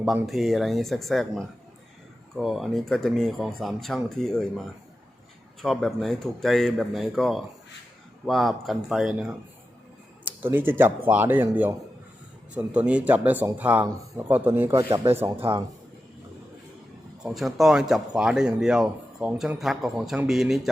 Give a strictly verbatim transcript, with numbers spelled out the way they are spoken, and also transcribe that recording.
บางเทอะไรนี้แทรกๆมา ก็อันนี้ก็จะมีของสามช่างที่เอ่ยมา ชอบแบบไหนถูกใจแบบไหนก็ ว่ากันไปนะครับ ตัวนี้จะจับขวาได้อย่างเดียว ส่วนตัวนี้จับได้สองทาง แล้วก็ตัวนี้ก็จับได้สองทาง ของช่างต้อจับขวาได้อย่างเดียว ของช่างทักกับของช่างบีนี้